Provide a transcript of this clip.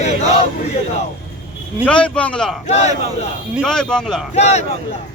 Joy Bangla, Joy Bangla.